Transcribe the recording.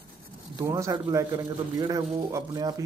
दोनों side black करेंगे तो बियर्ड है वो अपने आप ही।